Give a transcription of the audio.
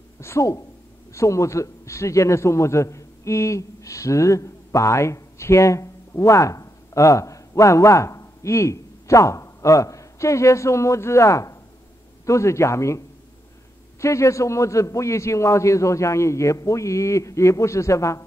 数目字，世间的数目字，一、十、百、千、万、万万、亿、兆，这些数目字啊，都是假名。这些数目字不与心王心所相应，也不是十方。